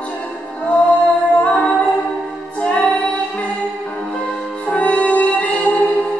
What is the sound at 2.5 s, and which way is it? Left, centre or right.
Music, centre.